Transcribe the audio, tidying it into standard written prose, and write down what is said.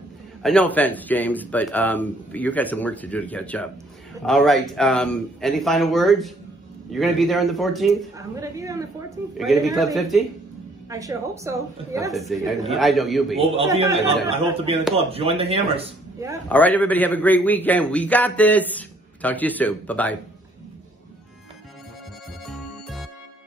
No offense, James, but you've got some work to do to catch up. All right. Any final words? You're going to be there on the 14th? I'm going to be there on the 14th. You're going to be Club 50? I sure hope so. Yes. Club 50. I know you'll be. Well, I hope to be in the club. Join the Hammers. Yeah. All right, everybody, have a great weekend. We got this. Talk to you soon. Bye-bye.